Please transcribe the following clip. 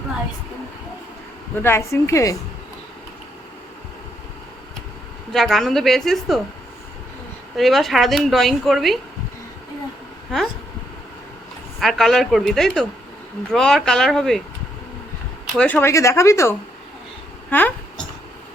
Ice cream. দুটো ice cream খেয়ে যাক, আনন্দ পেয়েছিস তো? তো এবার সারাদিন ড্রয়িং করবি, হ্যাঁ, আর কালার করবি, তাই তো? ড্র আর কালার হবে, হয়ে সবাইকে দেখাবি তো? হ্যাঁ।